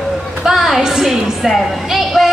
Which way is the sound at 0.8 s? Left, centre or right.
Centre.